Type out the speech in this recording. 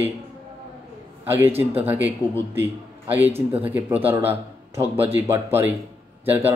আগেই চিন্তা থাকে কুবুদ্ধি, আগেই চিন্তা থাকে প্রতারণা, ঠকবাজি, বাটপারি, যার কারণে।